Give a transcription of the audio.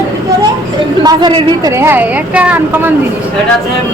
বাজারের ভিতরে, হ্যাঁ, একটা আনকমন জিনিস। এটা আছে।